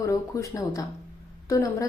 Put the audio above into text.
गौरव खुश नव्हता. तो.